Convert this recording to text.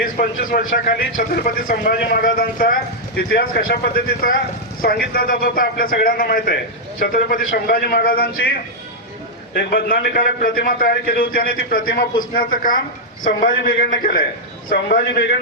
20-25 वर्षाखाली छत्रपती संभाजी महाराजांचा इतिहास कशा पद्धतीचा सांगितला जात होता, आपल्या सगळ्यांना माहित आहे. छत्रपती संभाजी महाराजांची एक बदनामीकारक प्रतिमा तयार केली होती आणि ती प्रतिमा पुसण्याचं काम संभाजी ब्रिगेडने केलंय. संभाजी ब्रिगेड.